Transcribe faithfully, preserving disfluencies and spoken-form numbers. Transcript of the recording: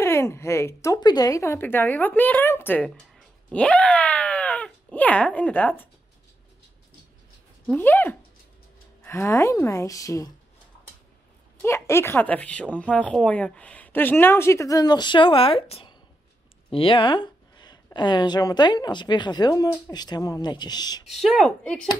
Erin. Hey, top idee. Dan heb ik daar weer wat meer ruimte. Ja, ja, inderdaad. Ja. Hi, meisje. Ja, ik ga het eventjes omgooien. Dus nou ziet het er nog zo uit. Ja. En zometeen, als ik weer ga filmen, is het helemaal netjes. Zo, ik zet